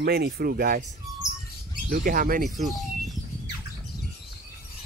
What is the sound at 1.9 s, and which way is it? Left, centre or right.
Speech, right.